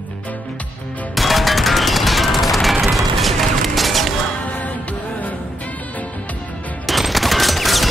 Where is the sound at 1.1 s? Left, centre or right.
Centre.